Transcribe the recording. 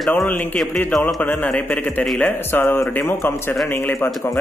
Download link எப்படி download பண்ணுறது நிறைய பேருக்கு தெரியல. ஸோ அதை ஒரு டெமோ காமிச்சிடுறேன், நீங்களே பார்த்துக்கோங்க.